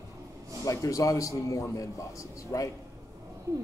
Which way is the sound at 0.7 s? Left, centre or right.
Left.